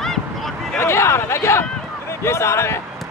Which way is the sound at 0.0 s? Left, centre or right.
Centre.